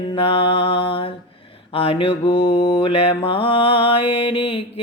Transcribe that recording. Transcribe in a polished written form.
അനുകൂലമായെനിക്ക്.